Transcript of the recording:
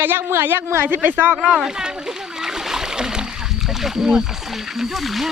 ก็อยากเมื่อยอยากเมื่อยสิไปซอกน้อง นี่